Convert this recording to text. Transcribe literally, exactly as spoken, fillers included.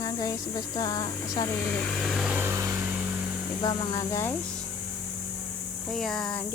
Mga guys, basta sarili. Diba mga guys? Kaya hindi.